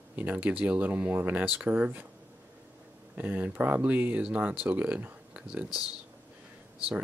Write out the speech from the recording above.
You know, gives you a little more of an S-curve, and probably is not so good because it's certainly.